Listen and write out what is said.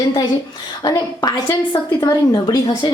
થાય છે અને પાચન શક્તિ તમારી નબળી હશે.